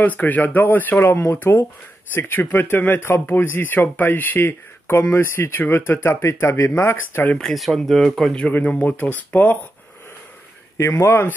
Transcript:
Ce que j'adore sur la moto, c'est que tu peux te mettre en position penchée comme si tu veux te taper ta VMAX. Tu as l'impression de conduire une moto sport. Et moi, en